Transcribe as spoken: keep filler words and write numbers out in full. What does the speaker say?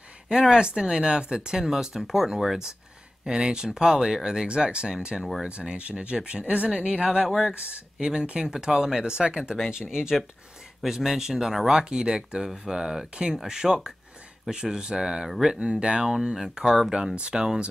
Interestingly enough, the ten most important words in ancient Pali are the exact same ten words in ancient Egyptian. Isn't it neat how that works? Even King Ptolemy the Second of ancient Egypt was mentioned on a rock edict of uh, King Ashok, which was uh, written down and carved on stones.